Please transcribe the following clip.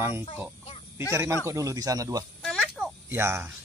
Mangkok. Dicari mangkok dulu di sana dua. Mamaku. Ya.